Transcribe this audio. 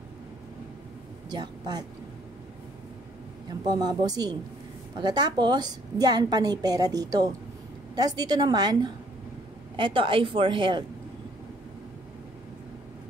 Jackpot. Yan po mga bossing. Pagkatapos, diyan panay pera dito. Tapos dito naman, ito ay for health.